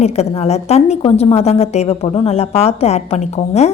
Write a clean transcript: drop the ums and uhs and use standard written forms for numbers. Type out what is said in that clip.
இருக்கிறதுனால தண்ணி கொஞ்சமாக தாங்க தேவைப்படும். நல்லா பார்த்து ஆட் பண்ணிக்கோங்க.